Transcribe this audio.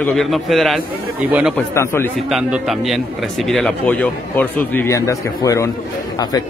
Gobierno federal y bueno, pues están solicitando también recibir el apoyo por sus viviendas que fueron afectadas.